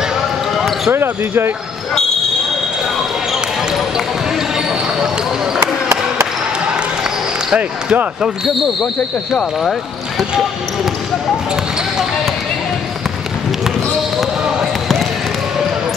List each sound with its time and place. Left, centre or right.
0.6 s basketball bounce: centre
5.6 s a sound: right
7.5 s speech: right